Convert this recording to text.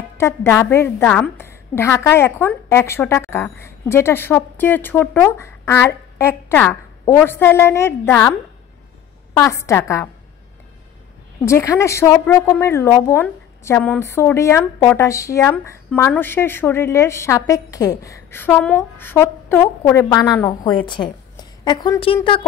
একটা ডাবের দাম ঢাকায় এখন 100 টাকা, যেটা সবচেয়ে ছোট, আর একটা ওরস্যালাইনের দাম 5 টাকা। যেখানে সব রকমের লবণ যেমন সোডিয়াম, পটাশিয়াম মানুষের শরীরের সাপেক্ষে সমসত্ব করে বানানো হয়েছে। এখন চিন্তা।